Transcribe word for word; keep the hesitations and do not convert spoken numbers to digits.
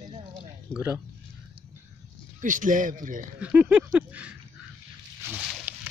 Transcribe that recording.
ঘুরাও। পিছলে পুরে।